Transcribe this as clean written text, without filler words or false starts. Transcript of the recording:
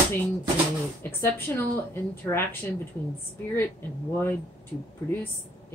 an exceptional interaction between spirit and wood to produce